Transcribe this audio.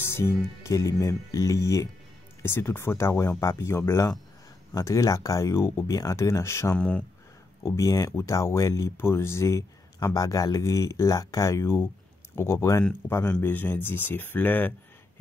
Siy ke li menm li ye. E si toutfwa w ta wè yon papiyon blan antre lakay ou oubyen antre nan chanm ou, oubyen ou ta wè li poze anba galri lakay ou, ou konprann, ou pa menm bezwen di se flè.